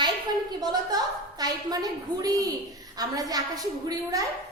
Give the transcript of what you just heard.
Kite মানে কি বলতো? কাইট মানে ঘুড়ি। আমরা যে আকাশে ঘুড়ি উড়াই।